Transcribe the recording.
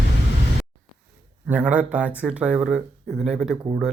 ഞങ്ങളുടെ taxi driver ഇതിനെപ്പറ്റി കൂടുതൽ.